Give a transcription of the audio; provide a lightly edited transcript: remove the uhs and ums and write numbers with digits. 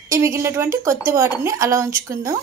ఈ మిగిలినటువంటి కొద్ది వాటర్ని అలా ఉంచుకుందాం.